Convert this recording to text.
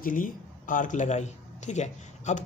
के लिए आर्क लगाई, ठीक है। अब।